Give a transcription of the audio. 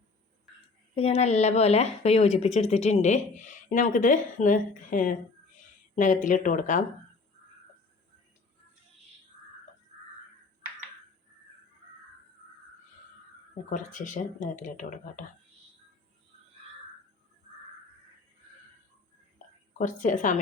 ഞാൻ നല്ലപോലെ ഇപ്പോൾ യോജിപ്പിച്ചെടുത്തിട്ടുണ്ട്. ഇനി നമുക്കിത് ഒന്ന് നഖത്തിലിട്ട് കൊടുക്കാം. കുറച്ച് ശേഷം നഖത്തിലിട്ട് കൊടുക്കാം കേട്ടോ. കുറച്ച് സമയം.